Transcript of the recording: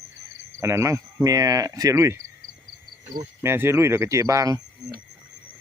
อันนั้นมั้งแม่เสียลุย แม่เสียลุยแล้วก็เจบาง